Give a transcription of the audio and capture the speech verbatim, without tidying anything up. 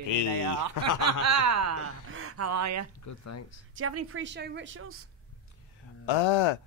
Here they are. How are you? Good, thanks. Do you have any pre-show rituals? Uh,